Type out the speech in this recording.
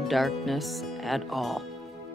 Darkness at all.